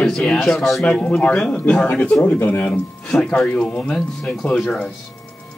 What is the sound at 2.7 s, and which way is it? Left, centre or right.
Speech, centre.